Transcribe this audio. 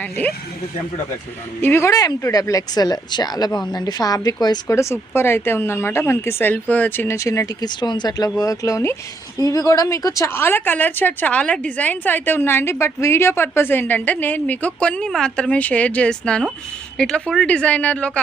అండి. M to XXL. ఇవి కూడా M to XXL. చాలా బాగుందండి. ఫ్యాబ్రిక్ వైజ్ కూడా సూపర్ అయితే ఉందన్నమాట. మనకి సెల్ఫ్ చిన్న చిన్న టికీ స్టోన్స్ అట్లా వర్క్లోని. ఇవి కూడా మీకు చాలా కలర్ చార్ట్, చాలా డిజైన్స్ అయితే ఉన్నాయండి. But video purpose ఏంటంటే నేను మీకు కొన్ని మాత్రమే షేర్ చేస్తున్నాను. ఇట్లా ఫుల్ డిజైనర్లో.